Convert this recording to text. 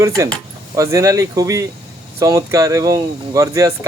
করেছেন, অরিজিনালি খুবই চমৎকার এবং গর্জিয়াস।